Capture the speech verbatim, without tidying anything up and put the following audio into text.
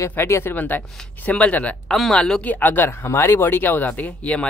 Fatty acid बनता है, simple चल रहा है। अब मान लो कि अगर हमारी बॉडी क्या हो जाती है, ये हमारी।